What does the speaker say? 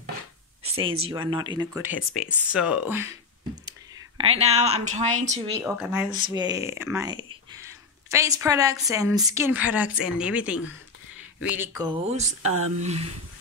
says you are not in a good headspace. So right now I'm trying to reorganize where my face products and skin products and everything really goes.